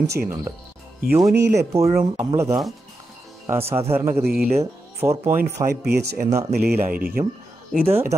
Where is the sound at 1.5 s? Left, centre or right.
Centre.